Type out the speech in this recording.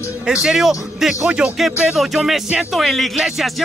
En serio, de coyo, qué pedo, yo me siento en la iglesia.